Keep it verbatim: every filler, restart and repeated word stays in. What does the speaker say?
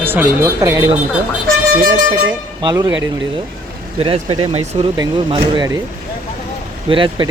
ನೋಡಿ, ಇಲ್ಲಿ ಹೋಗ್ತಾರೆ ಗಾಡಿ ಬಂದ್ಬಿಟ್ಟು ವಿರಾಜಪೇಟೆ ಮಾಲೂರು ಗಾಡಿ ನೋಡಿ ಇದು. ವಿರಾಜಪೇಟೆ ಮೈಸೂರು ಬೆಂಗಳೂರು ಮಾಲೂರು ಗಾಡಿ ವಿರಾಜಪೇಟೆ.